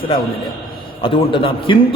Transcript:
മനസ്സിലാവുന്നില്ല. അതുകൊണ്ട് നാം ഹിന്ദു.